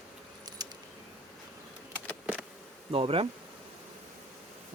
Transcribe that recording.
Добре.